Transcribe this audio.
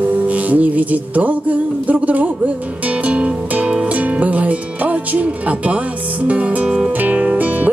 Не видеть долго друг друга бывает очень опасно.